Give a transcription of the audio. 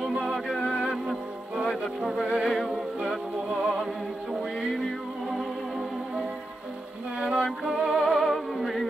Again by the trails that once we knew. Then I'm coming.